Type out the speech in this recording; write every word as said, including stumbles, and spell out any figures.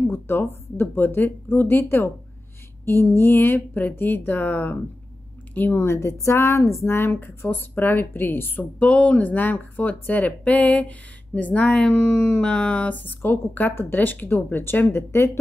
Готов да бъде родител. И ние преди да имаме деца, не знаем какво се прави при СОБО, не знаем какво е Ц Р П, не знаем а, с колко ката дрежки да облечем детето.